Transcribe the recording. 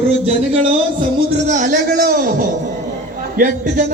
ಜನಗಳು ಸಮುದ್ರದ ಅಲೆಗಳು. ಎಷ್ಟು ಜನ.